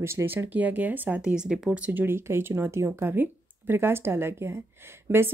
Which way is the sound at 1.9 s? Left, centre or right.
Right.